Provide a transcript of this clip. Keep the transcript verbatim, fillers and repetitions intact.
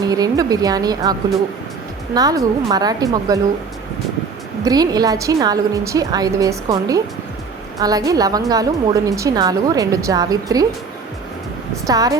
రెండు బిర్యానీ ఆకులు, నాలుగు మరాఠీ మొగ్గలు, గ్రీన్ ఇలాచీ నాలుగు నుంచి ఐదు వేసుకోండి. అలాగే లవంగాలు మూడు నుంచి నాలుగు, రెండు జావిత్రి, స్టార్.